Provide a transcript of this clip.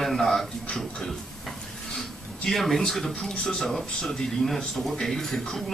En nøjagtig klump kød. De her mennesker, der puster sig op, så de ligner store gale kalkuner.